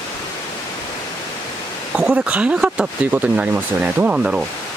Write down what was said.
ここで買えなかったっていうことになりますよね。どうなんだろう。